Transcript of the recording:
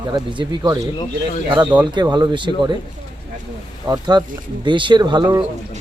যারা বিজেপি করে তারা দলকে ভালোবেসে করে, অর্থাৎ দেশের ভালো।